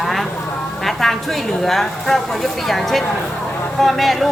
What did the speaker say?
หาทางช่วยเหลือครอบครัวยกตัวอย่างเช่น พ่อแม่ลูก